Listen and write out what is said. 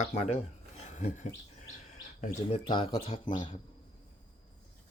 ทักมาเด้อ อาจจะเมตตาก็ทักมาครับ